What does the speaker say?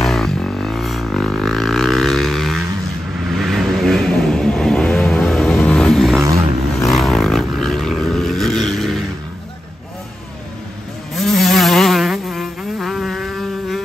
(no speech)